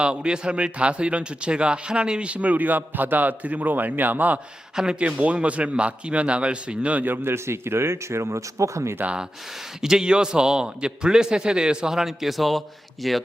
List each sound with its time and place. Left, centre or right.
0.0 s a man's voice: right
4.7 s speech: centre
4.9 s a man's voice: right
7.3 s speech: right
9.0 s a man's voice: right
9.8 s a man's voice: centre